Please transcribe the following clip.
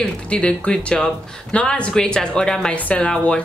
Did a good job. Not as great as other micellar water.